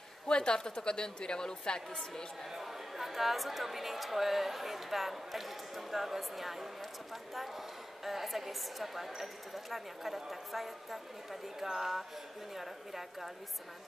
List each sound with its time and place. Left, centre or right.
0.3 s a woman's voice: left
2.5 s speech: centre
8.0 s a woman's voice: centre